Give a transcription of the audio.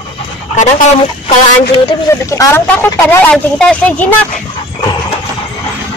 Kadang kalau anjing itu bisa bikin orang takut, padahal anjing itu harusnya jinak.